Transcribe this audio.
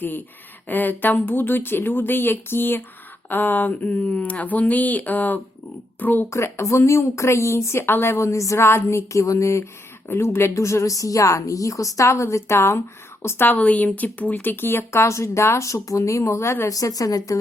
Там будуть люди, які вони українці, але вони зрадники, вони люблять дуже росіян. Їх оставили там, оставили їм ті пультики, як кажуть, да, щоб вони могли, але все це на.